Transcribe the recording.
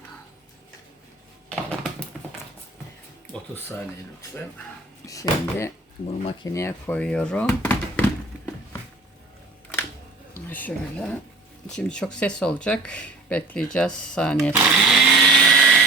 30 saniye lütfen. Şimdi bunu makineye koyuyorum. Şöyle. Şimdi çok ses olacak. Bekleyeceğiz saniyesini.